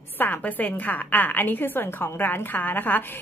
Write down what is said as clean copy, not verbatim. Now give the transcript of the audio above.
3%ค่ะ อันนี้คือส่วนของร้านค้านะคะ